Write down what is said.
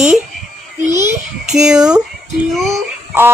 P Q Q.